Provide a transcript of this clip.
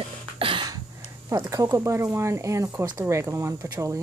Bought the cocoa butter one and of course the regular one, petroleum.